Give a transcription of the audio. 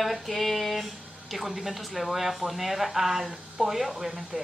A ver qué condimentos le voy a poner al pollo. Obviamente.